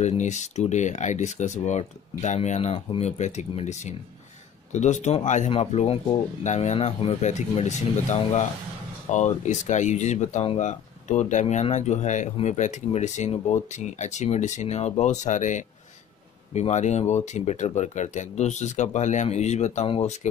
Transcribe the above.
Today I discuss about Damiana homeopathic medicine. तो दोस्तों आज हम आप लोगों को डामियाना होम्योपैथिक मेडिसिन बताऊंगा और इसका यूजेज बताऊंगा। तो डामियाना जो है होम्योपैथिक मेडिसिन बहुत ही अच्छी मेडिसिन है और बहुत सारे बीमारियों में बहुत ही बेटर वर्क करते हैं। दोस्तों इसका पहले हम यूजेज बताऊंगा, उसके।